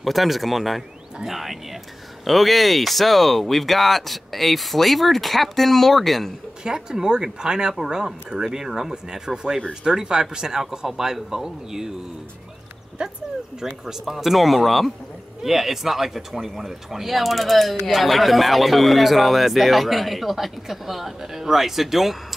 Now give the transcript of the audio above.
What time does it come on? 9? 9, yeah. Okay, so we've got a flavored Captain Morgan. Captain Morgan pineapple rum, Caribbean rum with natural flavors. 35% alcohol by volume. That's a drink responsibly. It's a normal rum. Yeah, it's not like the 21 of the 21. Yeah, one of the, yeah, like the Malibus and all that deal. Right. Like a lot that are Right, so don't.